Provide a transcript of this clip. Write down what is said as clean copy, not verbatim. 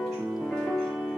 (no speech)